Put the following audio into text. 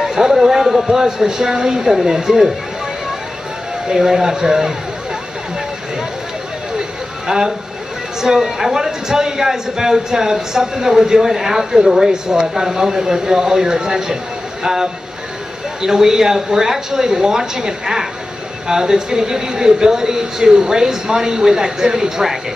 How about a round of applause for Charlene coming in too? Hey, right on, Charlene. Hey. So I wanted to tell you guys about something that we're doing after the race while I've got a moment with all your attention. You know, we're actually launching an app that's going to give you the ability to raise money with activity tracking.